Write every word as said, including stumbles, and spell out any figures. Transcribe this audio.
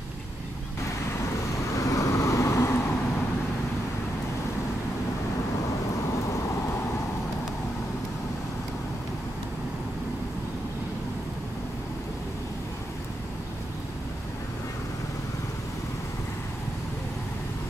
(no speech)